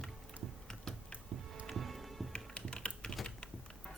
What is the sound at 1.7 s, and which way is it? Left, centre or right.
Music, centre.